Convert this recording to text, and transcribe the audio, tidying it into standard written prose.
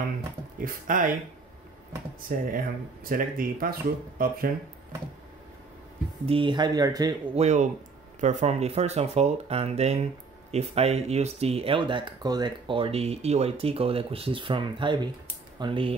If I select the pass-through option, the HiBy R3 will perform the first unfold, and then if I use the LDAC codec or the EOAT codec, which is from HiBy, only